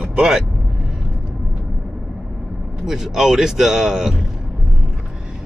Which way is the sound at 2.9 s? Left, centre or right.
Centre.